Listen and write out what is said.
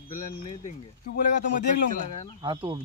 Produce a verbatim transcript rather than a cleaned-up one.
बिलन नहीं देंगे। तू बोलेगा तो मैं देख लूंगा। हाँ तो।